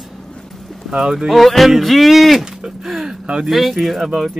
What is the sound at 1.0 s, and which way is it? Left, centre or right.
Speech, centre.